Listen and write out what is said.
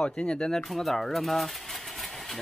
好，简简单单冲个澡，让它。